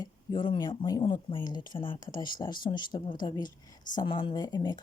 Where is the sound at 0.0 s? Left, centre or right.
Centre.